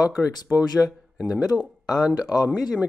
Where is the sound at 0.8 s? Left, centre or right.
Centre.